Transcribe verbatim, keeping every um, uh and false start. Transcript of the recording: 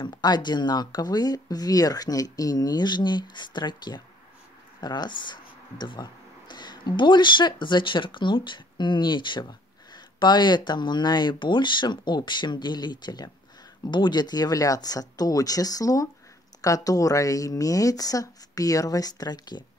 Одинаковые в верхней и нижней строке. Раз, два. Больше зачеркнуть нечего. Поэтому наибольшим общим делителем будет являться то число, которое имеется в первой строке.